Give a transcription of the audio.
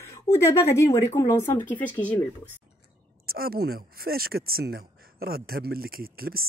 ودابا غادي نوريكم l'ensemble كيفاش كيجي ملبوس. تابوناو فاش كتسناو، راه الذهب ملي كيتلبس.